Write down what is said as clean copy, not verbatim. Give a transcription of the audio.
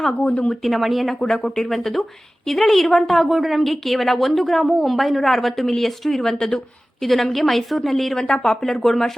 ಹಾಗೂ ಒಂದು ಮುತ್ತಿನ ಮಣಿಯನ್ನ ಕೂಡ ಕೊಟ್ಟಿರುವಂತದ್ದು. ಇದರಲ್ಲಿ ಇರುವಂತಹ ಗೋಲ್ಡ್ ನಮಗೆ ಕೇವಲ 1 ಗ್ರಾಮು 960 ಮಿಲಿಯಷ್ಟು ಇರುವಂತದ್ದು. ಇದು ನಮಗೆ ಮೈಸೂರಿನಲ್ಲಿ ಇರುವಂತಹ ಪಾಪ್ಯುಲರ್ ಗೋಲ್ಡ್.